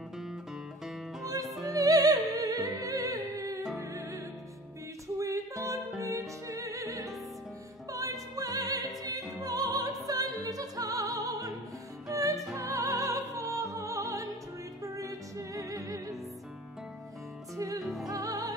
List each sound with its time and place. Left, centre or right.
1.2 s music: right
5.0 s music: right
7.9 s opera: right
9.4 s music: right
17.6 s music: right